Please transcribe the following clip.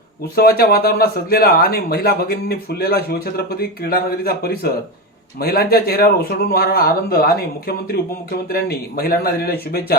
उत्सवाच्या वातावरणात सजलेला आणि महिला भगिनींनी फुललेला शिवछत्रपती क्रीडानगरीचा परिसर, महिलांच्या चेहऱ्यावर ओसंडून वाहणारा आनंद आणि मुख्यमंत्री, उपमुख्यमंत्र्यांनी महिलांना दिलेल्या शुभेच्छा.